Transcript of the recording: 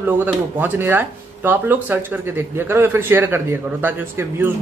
लोगों तक वो पहुंच नहीं रहा है, तो आप लोग सर्च करके देख लिया करो या फिर शेयर कर दिया करो ताकि उसके व्यूज।